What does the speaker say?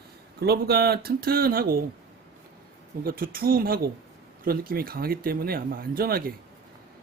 글러브가 튼튼하고 뭔가 두툼하고 그런 느낌이 강하기 때문에 아마 안전하게.